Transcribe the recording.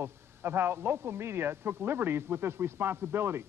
Of how local media took liberties with this responsibility.